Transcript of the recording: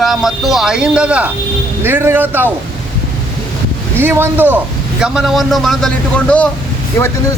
ಮತ್ತು ಅಹಿಂದದ ಲೀಡರ್ಗಳು ತಾವು ಈ ಒಂದು ಗಮನವನ್ನು ಮನದಲ್ಲಿಟ್ಟುಕೊಂಡು ಇವತ್ತಿನ.